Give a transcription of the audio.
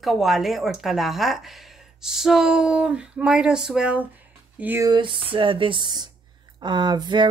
Kawali or kalaha. So might as well use this very